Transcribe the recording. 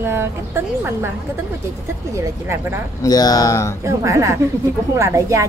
Cái tính mình mà, cái tính của chị thích cái gì là chị làm cái đó. Dạ. Chứ không phải là chị cũng không là đại gia.